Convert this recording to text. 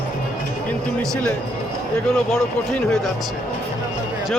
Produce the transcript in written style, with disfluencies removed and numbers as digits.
কিন্তু মিছিলে এগুলো বড় কঠিন হয়ে যাচ্ছে।